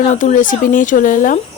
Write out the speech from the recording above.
নতুন রেসিপি নিয়ে চলে এলাম।